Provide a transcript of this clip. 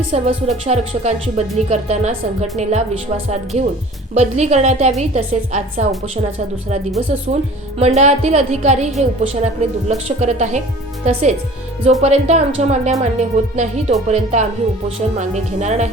सर्व सुरक्षा रक्षकांची बदली करताना संघटनेला विश्वासात घेऊन बदली करण्यात यावी. तसेच आजचा उपोषणाचा दुसरा दिवस असून मंडळातील अधिकारी हे उपोषणाकडे दुर्लक्ष करत आहे. तसेच जोपर्यंत आमच्या मागण्या मान्य होत नाही तोपर्यंत आम्ही उपोषण मागे घेणार नाही.